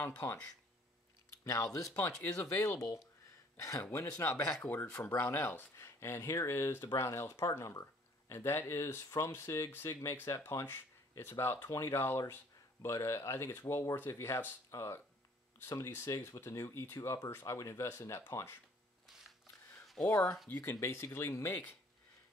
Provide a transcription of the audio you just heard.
Punch. Now this punch is available when it's not back ordered from Brownells. And here is the Brownells part number. And that is from SIG. SIG makes that punch. It's about $20, but I think it's well worth it if you have some of these SIGs with the new E2 uppers. I would invest in that punch. Or you can basically make